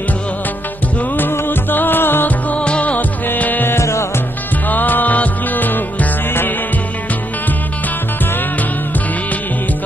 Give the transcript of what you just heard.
Thu ta ko thera.